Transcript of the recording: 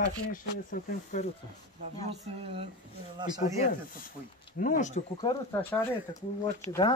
Și să-l pun cu căruța. Dar vreau să la șaretă să pui. Nu știu, cu căruța, șaretă, cu orice, da?